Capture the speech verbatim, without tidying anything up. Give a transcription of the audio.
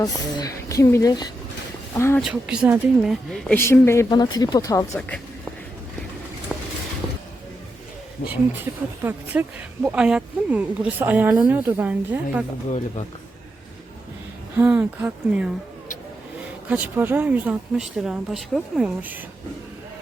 Kim bilir. Aa, çok güzel değil mi? Eşim bey bana tripod alacak. Şimdi tripod baktık. Bu ayaklı mı? Burası ayarlanıyordu bence. Bak. Hayır, Bu böyle bak. Ha, kalkmıyor. Kaç para? yüz altmış lira. Başka yok muymuş?